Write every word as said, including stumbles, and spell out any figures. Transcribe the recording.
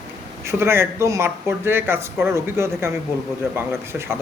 সুতরাং একদম মাঠ পর্যায়ে কাজ করার অভিজ্ঞতা থেকে আমি বলবো যে বাংলাদেশের সাধারণ।